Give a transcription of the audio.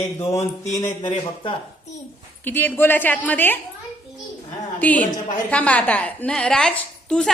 एक, दोन, तीन आहेत ना रे फक्त. किती आहेत गोलाच्या आतमध्ये? हा, आणि तीन. गोलाच्या बाहेर. थांबा आता न, राज, तू.